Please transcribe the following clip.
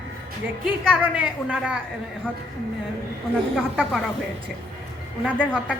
যে কি কারণে ওনাদেরকে হত্যা করা হয়েছে। ওনাদের হত্যা।